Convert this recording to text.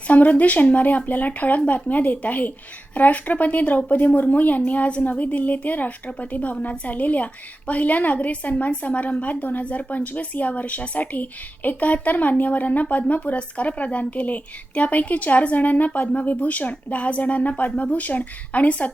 समृद्धी शनमारे आपल्याला ठळक बातम्या देत आहे. राष्ट्रपती द्रौपदी मुर्मू यांनी आज नवी दिल्लीतील राष्ट्रपती भवनात झालेल्या पहिल्या नागरी सन्मान समारंभात 2025 या वर्षासाठी 71 मान्यवरांना पद्म पुरस्कार प्रदान केले. त्यापैकी 4 जणांना पद्मविभूषण, 10 जणांना पद्मभूषण आणि